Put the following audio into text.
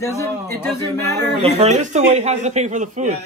It doesn't matter. The furthest away has to pay for the food.